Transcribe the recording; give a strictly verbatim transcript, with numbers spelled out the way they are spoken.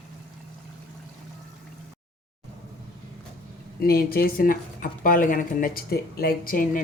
నేను చేసిన అప్పాలు కనుక నచ్చితే లైక్ చేయండి.